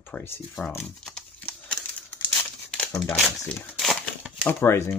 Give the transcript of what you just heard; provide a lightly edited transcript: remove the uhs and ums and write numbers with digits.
Pricey from Dynasty. Uprising.